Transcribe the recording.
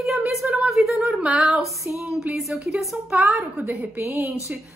Queria mesmo era uma vida normal, simples, eu queria ser um pároco de repente.